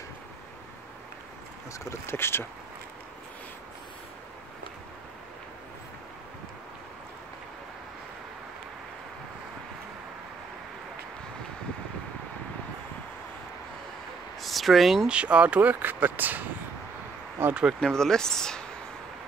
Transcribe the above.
It's got a texture. Strange artwork, but artwork nevertheless.